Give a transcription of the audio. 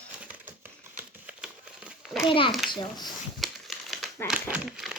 Garanti olsun. Bakın.